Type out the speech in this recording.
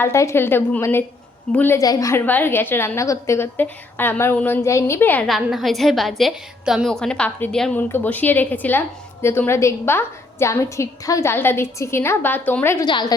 জালটাই ঠেলতে মানে ভুলে যাই বারবার গ্যাসে রান্না করতে করতে। আর আমার উনুন যাই নিবে আর রান্না হয়ে যায় বাজে। তো আমি ওখানে পাপড়ি দিয়ে আর মুনকে বসিয়ে রেখেছিলাম যে তোমরা দেখবা যে আমি ঠিকঠাক জালটা দিচ্ছি কি না, বা তোমরা একটু জালটা।